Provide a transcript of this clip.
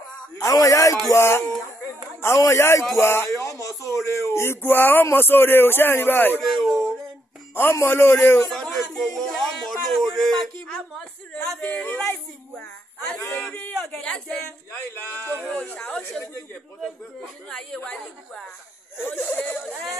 Àwọn ìyá Ìgùà, àwọn ìyá Ìgùà. Ọmọ sóore o. Ìgùà ọmọ sóore o, ṣẹ́yìn báyìí. Ọmọ lóore o. Sunday Igboho ọmọ lóore. La fi rí ráìsì mu, la fi rí ọ̀gẹ̀dẹ̀ jẹ. Ìgbòho Òòṣà ó ṣe gudugudu méje nínú ayé wa nígbà ó ṣe ó ṣe.